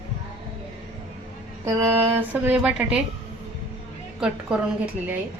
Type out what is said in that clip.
तर सगळे बटाटे कट करून घेतलेले आहेत.